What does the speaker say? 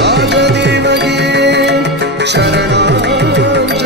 ರಾಜದೇವಗೆ. ಶರಣಾಂಜ.